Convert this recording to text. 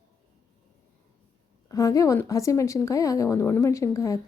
ಹಾಗೆ ಒಂದು ಹಸಿಮೆಣ್ಸಿನ್ಕಾಯಿ, ಹಾಗೆ ಒಂದು ಒಣಮೆಣ್ಸಿನ್ಕಾಯಿ.